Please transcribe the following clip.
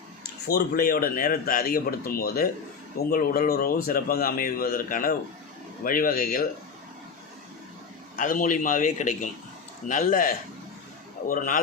Four பிளேயோட நேரத்தை அதிகப்படுத்தும் போது உங்கள் உடல் உறவும் சிறப்பாக அமைவதற்கான வழிவகைகள் அது மூலியமாகவே கிடைக்கும். நல்ல ஒரு நாள்.